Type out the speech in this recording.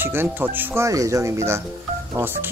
더 추가할 예정입니다.